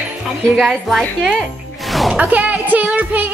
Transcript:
Do you guys like it? Okay, Taylor, Peyton.